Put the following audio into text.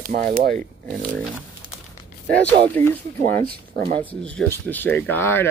My light enter in. That's all Jesus wants from us, is just to say, God,